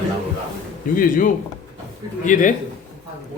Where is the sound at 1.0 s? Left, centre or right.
Left.